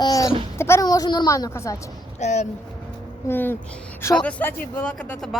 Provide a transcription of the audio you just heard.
Тепер ми можемо нормально казати. Що Это, кстати, была когда-то.